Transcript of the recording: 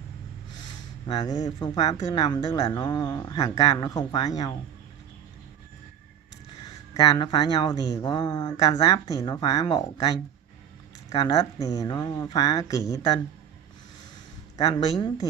Và cái phương pháp thứ năm tức là nó hàng can nó không phá nhau. Can nó phá nhau thì có can Giáp thì nó phá Mậu Canh, can Ất thì nó phá Kỷ Tân, can Bính thì.